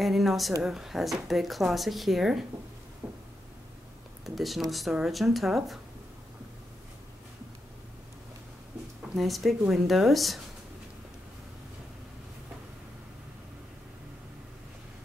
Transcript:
And it also has a big closet here, additional storage on top. Nice big windows.